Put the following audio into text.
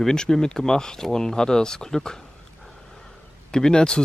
Gewinnspiel mitgemacht und hatte das Glück, Gewinner zu